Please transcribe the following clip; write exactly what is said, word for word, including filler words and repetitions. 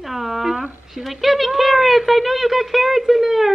Aw. She's like, give me carrots. I know you got carrots in there.